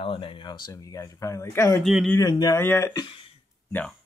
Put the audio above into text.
And I know some of you guys are probably like, oh, dude, you didn't know yet. No.